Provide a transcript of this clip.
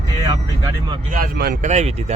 તે આપણી ગાડીમાં બિરાજમાન કરાવી દીધા.